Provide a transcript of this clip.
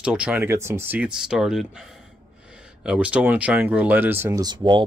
Still trying to get some seeds started. We still want to try and grow lettuce in this wall